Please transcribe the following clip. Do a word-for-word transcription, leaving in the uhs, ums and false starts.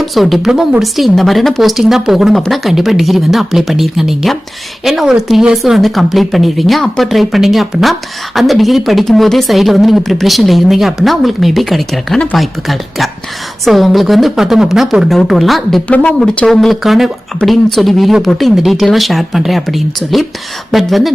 So diploma முடிச்சுட்டு இந்த மாதிரியான போஸ்டிங் தான் போகணும் அப்படின்னா கண்டிப்பாக டிகிரி வந்து அப்ளை பண்ணிருங்க நீங்கள். ஏன்னா ஒரு த்ரீ இயர்ஸ் வந்து கம்ப்ளீட் பண்ணிடுவீங்க. அப்போ ட்ரை பண்ணீங்க அப்படின்னா, அந்த டிகிரி படிக்கும் போதே சைடில் வந்து நீங்கள் ப்ரிப்பரேஷனில் இருந்தீங்க அப்படின்னா உங்களுக்கு மேபி கிடைக்கிறதுக்கான வாய்ப்புகள் இருக்கு. ஸோ உங்களுக்கு வந்து பார்த்தோம் அப்படின்னா இப்போ ஒரு டவுட் வரலாம், டிப்ளமோ முடிச்சவங்களுக்கான அப்படின்னு சொல்லி வீடியோ போட்டு இந்த டீட்டெயிலாக ஷேர் பண்ணுறேன் அப்படின்னு சொல்லி. பட் வந்து.